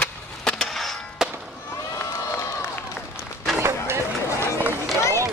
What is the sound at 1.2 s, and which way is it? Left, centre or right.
Fireworks, centre.